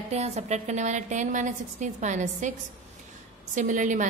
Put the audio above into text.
यहाँ सब्ट्रैक्ट करने वाले 10 minus 16 minus 6, similarly.